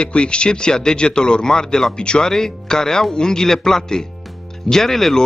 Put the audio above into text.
Cu excepția degetelor mari de la picioare, care au unghiile plate. Ghearele lor.